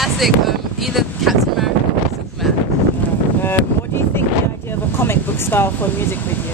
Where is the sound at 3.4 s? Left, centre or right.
Left.